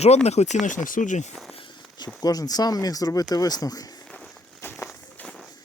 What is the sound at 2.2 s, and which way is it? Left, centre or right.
Speech, left.